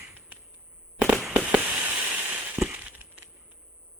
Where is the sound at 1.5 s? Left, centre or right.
Right.